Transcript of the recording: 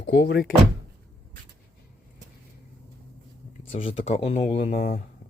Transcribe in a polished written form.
Коврики. Це вже така оновлена.